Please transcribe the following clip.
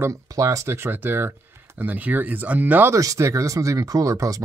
Plastics right there. And then here is another sticker. This one's even cooler,